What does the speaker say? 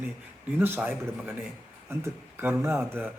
ನೀನು ಸಾಯಬೇಡ ಮಗನೇ ಅಂತ ಕರುಣಾದ.